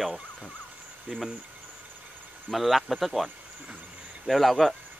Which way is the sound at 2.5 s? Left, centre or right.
Centre.